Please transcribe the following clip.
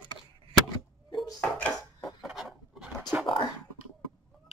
Oops, too far.